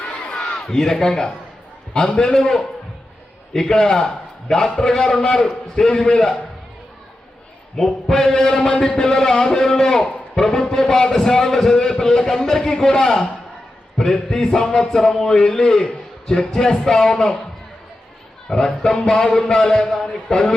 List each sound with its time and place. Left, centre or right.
0.3 s a man's voice: centre
7.8 s speech: centre
18.4 s speech: centre